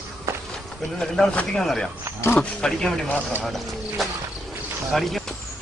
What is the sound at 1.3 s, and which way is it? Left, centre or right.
Speech, centre.